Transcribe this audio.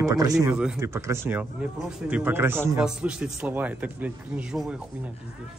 Покраснел. Ты покраснел. Мне просто Ты покраснел. От вас слышать эти слова. Это, блядь, кринжовая хуйня, пиздец.